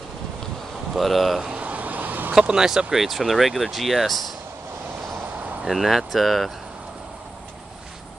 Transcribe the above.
But a couple nice upgrades from the regular GS, and that.